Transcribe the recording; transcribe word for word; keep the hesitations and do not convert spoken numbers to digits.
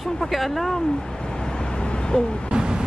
Siyang pakialam. Oh.